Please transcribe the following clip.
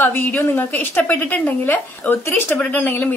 Video നിങ്ങൾക്ക് ഇഷ്ടപ്പെട്ടിട്ടുണ്ടെങ്കിൽ, ഒത്തിരി ഇഷ്ടപ്പെട്ടിട്ടുണ്ടെങ്കിലും.